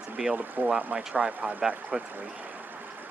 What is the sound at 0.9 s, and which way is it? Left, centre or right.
Speech, centre.